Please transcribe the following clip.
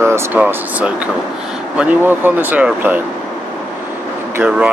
First class is so cool. When you walk on this aeroplane, you can go right